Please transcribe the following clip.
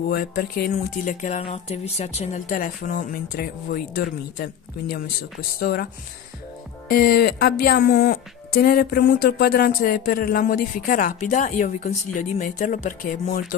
Perché è inutile che la notte vi si accenda il telefono mentre voi dormite, quindi ho messo quest'ora. Abbiamo tenere premuto il quadrante per la modifica rapida, io vi consiglio di metterlo perché è molto